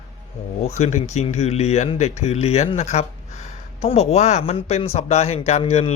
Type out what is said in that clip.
โอ้ขึ้นถึงคิงถือเหรียญเด็กถือเหรียญนะครับ ต้องบอกว่ามันเป็นสัปดาห์แห่งการเงิน